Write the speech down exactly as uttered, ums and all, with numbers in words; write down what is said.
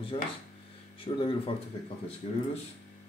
Şurada bir ufak tefek kafes görüyoruz.